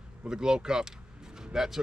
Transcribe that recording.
with a glow cup. That took